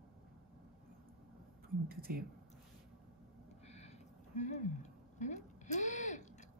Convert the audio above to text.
드세요.